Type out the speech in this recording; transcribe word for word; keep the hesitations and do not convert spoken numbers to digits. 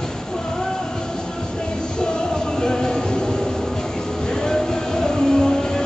Quando il sole.